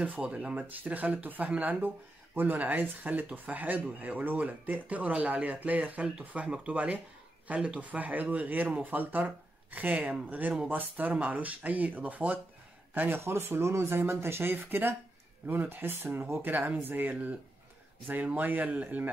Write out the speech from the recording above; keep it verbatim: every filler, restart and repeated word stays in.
الفاضل، لما تشتري خل التفاح من عنده قول له أنا عايز خل تفاح عضوي، هيقوله لك. تقرا اللي عليه هتلاقي خل تفاح مكتوب عليه خل تفاح عضوي غير مفلتر، خام، غير مبستر، معلوش اي إضافات تانية خالص. ولونه زي ما انت شايف كده، لونه تحس ان هو كده عامل زي ال... زي المية.